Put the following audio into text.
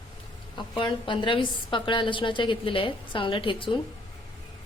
आपण 15-20 पाकळ्या लसणाच्या घेतलेल्या आहेत चांगल्या ठेचून.